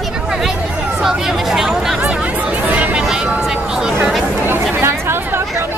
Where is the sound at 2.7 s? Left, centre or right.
Right.